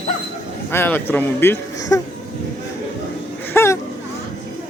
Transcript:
А електромобіль.